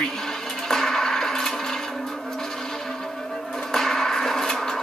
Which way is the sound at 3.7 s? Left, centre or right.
Centre.